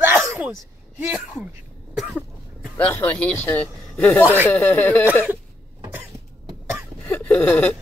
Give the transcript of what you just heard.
That was huge. That's what he said. Fuck you.